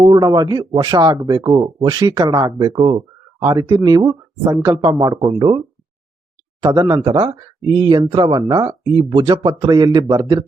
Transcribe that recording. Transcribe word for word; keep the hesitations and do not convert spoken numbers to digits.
ಪೂರ್ಣವಾಗಿ ವಶ ಆಗಬೇಕು, ವಶೀಕರಣ ಆಗಬೇಕು. ಆ ರೀತಿ ನೀವು ಸಂಕಲ್ಪ ಮಾಡಿಕೊಂಡು ತದನಂತರ ಈ ಯಂತ್ರವನ್ನು ಈ ಭುಜಪತ್ರೆಯಲ್ಲಿ ಬರೆದಿರ್.